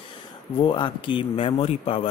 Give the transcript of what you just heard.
वो आपकी memory power.